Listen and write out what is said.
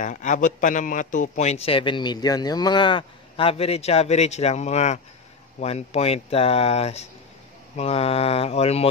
Abot pa ng mga 2.7 million. Yung mga average lang, mga 1 point, mga almost.